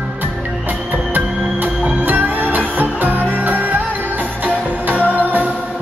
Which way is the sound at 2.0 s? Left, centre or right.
Right.